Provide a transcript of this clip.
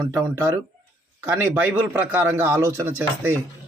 ఉంటారు. కానీ బైబిల్ ప్రకారంగా ఆలోచన చేస్తే